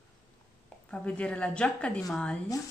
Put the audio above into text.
Fa vedere la giacca di maglia.